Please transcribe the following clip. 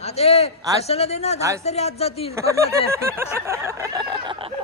ते कशाला दे ना, तरी आज जातील.